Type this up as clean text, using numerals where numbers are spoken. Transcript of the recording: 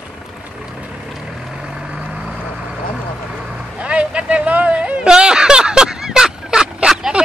Ay, búscatelo.